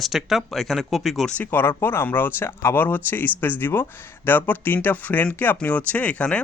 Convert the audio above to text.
হ্যাশট্যাগটা এখানে কপি করছি, করার পর আমরা হচ্ছে আবার হচ্ছে স্পেস দিব, দেওয়ার পর তিনটা ফ্রেন্ডকে আপনি হচ্ছে এখানে।